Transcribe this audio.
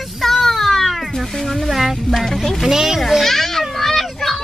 Star. Nothing on the back, but my name is.